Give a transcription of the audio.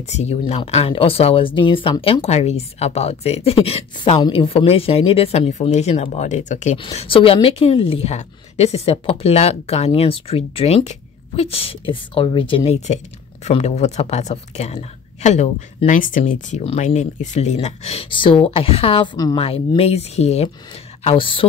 To you now. And also I was doing some enquiries about it, some information. I needed some information about it. Okay, so we are making Liha. This is a popular Ghanaian street drink which is originated from the water part of Ghana. Hello, nice to meet you. My name is Lena. So I have my maize here. I'll soak